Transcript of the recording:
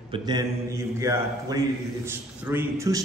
But then you've got, it's two.